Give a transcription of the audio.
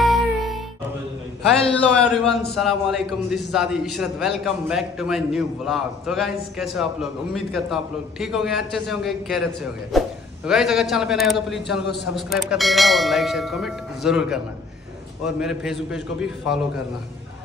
Hello everyone, अस्सलाम वालेकुम, this is Adi Ishrat, welcome back to my new vlog. तो guys कैसे हो आप लोग? उम्मीद करता हूँ आप लोग ठीक होंगे, अच्छे से होंगे, खैरियत से होंगे। तो गाइस अगर चैनल पे नए हो तो प्लीज़ चैनल को सब्सक्राइब कर लेना और like share comment ज़रूर करना और मेरे फेसबुक पेज को भी फॉलो करना।